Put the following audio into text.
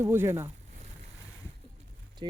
বুঝে না। ঠিক।